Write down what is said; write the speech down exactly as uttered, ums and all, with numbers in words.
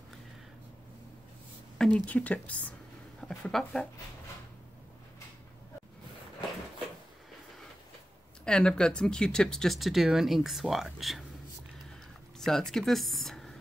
I need Q-tips. I forgot that. And I've got some Q-tips just to do an ink swatch. So let's give this